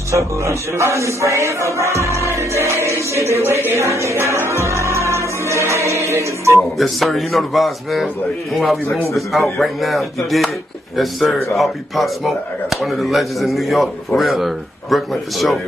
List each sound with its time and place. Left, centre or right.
0.1 s speech: right
6.8 s speech: centre
9.1 s speech: centre